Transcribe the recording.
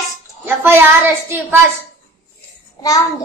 FIRST first. Round.